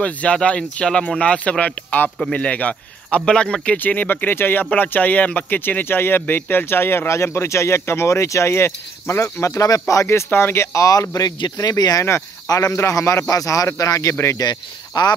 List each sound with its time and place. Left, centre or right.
0.0 s speech: centre; by 12.0 s left
12.4 s speech: left
12.7 s speech: left
14.4 s speech: left